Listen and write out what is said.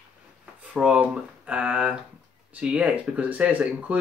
from CEX, because it says it